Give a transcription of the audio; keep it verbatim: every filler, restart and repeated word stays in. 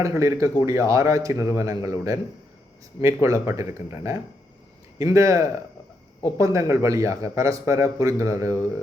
நாடுகள் இருக்கக்கூடிய ஆராய்ச்சி நிறுவனங்களுடன் மேற்கொள்ளப்பட்டிருக்கின்றன. இந்த ஒப்பந்தங்கள் வழியாக பரஸ்பர புரிந்துணர்வு.